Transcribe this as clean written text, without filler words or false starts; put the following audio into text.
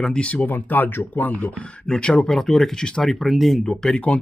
Grandissimo vantaggio quando non c'è l'operatore che ci sta riprendendo per i conti.